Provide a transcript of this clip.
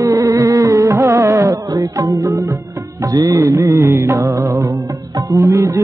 হাত রেখে জেনে নাও তুমি।